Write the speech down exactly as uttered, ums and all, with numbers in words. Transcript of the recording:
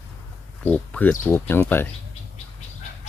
ปลูกพืชปลูกหยังไป